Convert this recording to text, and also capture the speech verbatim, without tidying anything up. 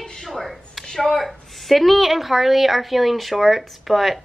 Shorts. Shorts. Sydney and Carly are feeling shorts, but